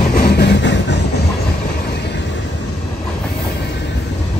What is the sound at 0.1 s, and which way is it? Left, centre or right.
Music, left.